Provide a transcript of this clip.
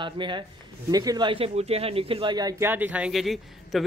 साथ में है। निखिल भाई से पूछे हैं, निखिल भाई आज क्या दिखाएंगे जी? तो।